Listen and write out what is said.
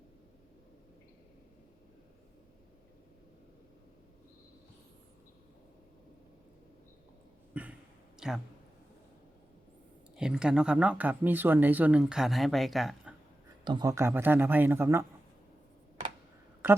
ครับ เห็นกันเนาะครับเนาะครับมีส่วนใดส่วนหนึ่งขาดหายไปก็ ต้องขอกราบประทานอภัยเนาะครับเนาะ ครับ